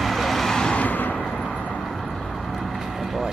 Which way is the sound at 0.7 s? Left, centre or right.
Left.